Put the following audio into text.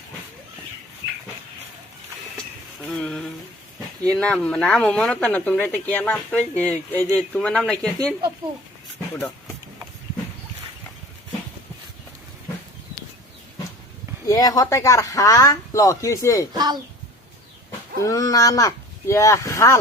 কি নাম? নাম মনে তো না তোমরা, এটা কি নাম? তুই এই যে তোমার নাম না কি আছে? অপু। ওটা এ হতে কার হা ল কি হয়েছে? হাল। না না, এ হাল।